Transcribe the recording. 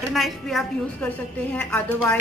Knife भी आप use कर सकते हैं, अदरवाइज।